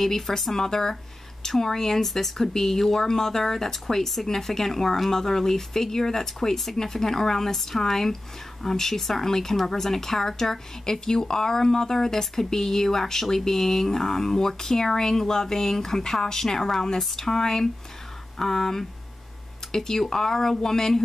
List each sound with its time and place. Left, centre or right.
0.0 s speech: centre